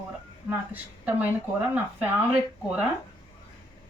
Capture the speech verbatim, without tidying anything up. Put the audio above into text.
కూర నాకు ఇష్టమైన కూర, నా ఫేవరెట్ కూర.